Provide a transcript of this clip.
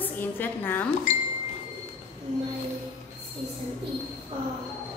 In Vietnam? My season is fall.